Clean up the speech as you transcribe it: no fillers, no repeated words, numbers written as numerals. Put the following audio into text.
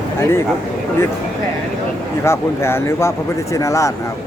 อันนี้คือ นี่พระคุณแผนหรือว่าพระพุทธชินราชนะครับ